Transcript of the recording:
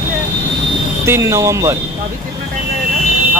3 नवंबर। अभी कितना टाइम लगेगा?